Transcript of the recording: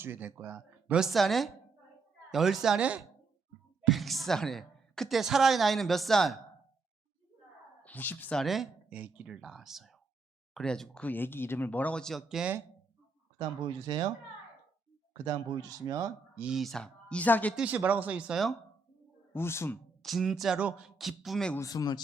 주게 될 거야. 몇 살에? 10살에? 100살에. 그때 사라의 나이는 몇 살? 90살에 아기를 낳았어요. 그래가지고 그 아기 이름을 뭐라고 지었게? 그 다음 보여주세요. 그 다음 보여주시면 이삭. 이삭의 뜻이 뭐라고 써 있어요? 웃음. 진짜로 기쁨의 웃음을.